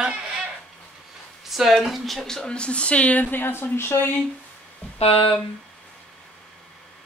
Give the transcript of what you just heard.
So I'm just gonna check. I'm just gonna see anything else I can show you.